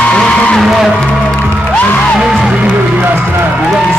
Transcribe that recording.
We're from New York. It's amazing to be here with you guys tonight. We love you.